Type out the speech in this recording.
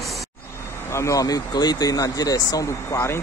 Olha meu amigo Cleito aí na direção do 40.